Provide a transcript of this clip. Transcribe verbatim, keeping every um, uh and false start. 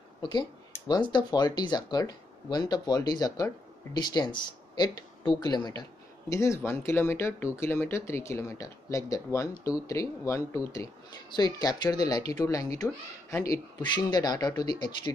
Okay, once the fault is occurred, once the fault is occurred, distance at two kilometer. This is one kilometer, two kilometer, three kilometer, like that, one, two, three, one, two, three. So it captured the latitude, longitude, and it pushing the data to the H T.